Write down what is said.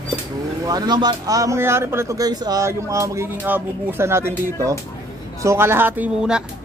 So ano lang ba mangyayari pala ito guys, yung magiging bubuhusan natin dito. So kalahati muna.